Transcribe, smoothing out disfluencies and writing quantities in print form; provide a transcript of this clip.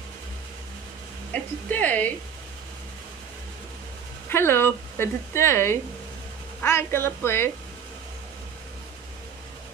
And today, hello, and today I'm gonna play.